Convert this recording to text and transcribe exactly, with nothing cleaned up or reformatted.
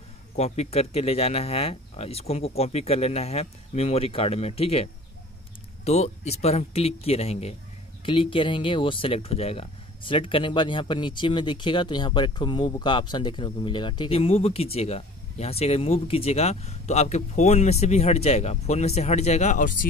Copy करके ले जाना है, इसको हमको कॉपी कर लेना है मेमोरी कार्ड में, ठीक है। तो इस पर हम क्लिक किए रहेंगे, क्लिक किए रहेंगे, वो सेलेक्ट हो जाएगा। सेलेक्ट करने के बाद यहाँ पर नीचे में देखिएगा तो यहाँ पर एक ठो मूव का ऑप्शन देखने को मिलेगा, ठीक है। मूव कीजिएगा, यहाँ से अगर मूव कीजिएगा तो आपके फ़ोन में से भी हट जाएगा, फ़ोन में से हट जाएगा और।